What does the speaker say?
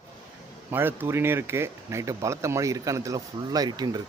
மழை தூரினே இருக்குது. நைட்டு பலத்த மழை இருக்கானத்தில் ஃபுல்லாக இருட்டின்னு இருக்குது.